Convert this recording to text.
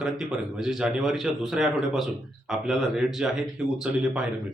संक्रांतीपर्यंत म्हणजे जानेवारीच्या दुसऱ्या आठवड्यापासून आपल्याला रेट जे आहेत हे उचललेले पाहायला मिळतील.